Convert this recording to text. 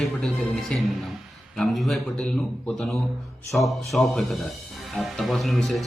પટેલ કરીને છે એમનું નામ. રામજીભાઈ પટેલનું પોતાનું શોપ હોય કદાચ, આ તપાસનો વિષય છે.